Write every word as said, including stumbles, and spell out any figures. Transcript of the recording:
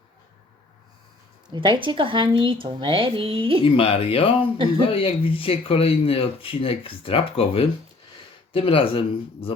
Witajcie, kochani, to Mary. I Mario. No i jak widzicie, kolejny odcinek zdrapkowy. Tym razem.